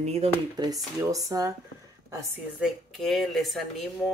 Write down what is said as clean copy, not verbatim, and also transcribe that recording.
Mi preciosa. Así es de que les animo.